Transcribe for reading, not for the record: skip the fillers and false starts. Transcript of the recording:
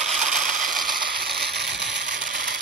(no speech)